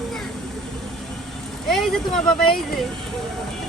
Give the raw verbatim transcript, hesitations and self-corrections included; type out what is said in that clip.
এই যে তোমার বাবা, এই যে।